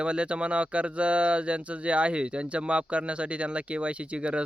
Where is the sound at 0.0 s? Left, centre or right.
Right.